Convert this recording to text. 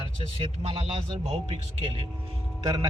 शेतमालाला जर भाव फिक्स केले तर.